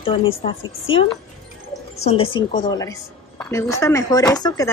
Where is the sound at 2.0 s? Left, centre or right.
Centre.